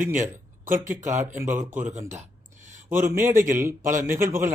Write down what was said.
அறிஞர் கிர்கிகார்ட் என்பவர் கூறுகின்றார், ஒரு மேடையில் பல நிகழ்வுகள்.